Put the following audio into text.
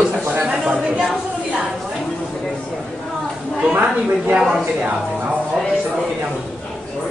Ma non vendiamo solo Milano, eh? Domani vendiamo anche le altre, ma oggi se no finiamo tutto.